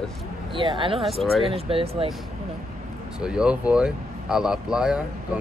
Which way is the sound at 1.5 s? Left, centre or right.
Right.